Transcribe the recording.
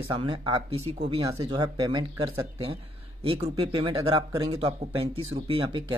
सामने आप किसी को भी यहाँ से जो है पेमेंट कर सकते हैं। 1 रुपये पेमेंट अगर आप करेंगे तो आपको 35 रुपये यहाँ पे।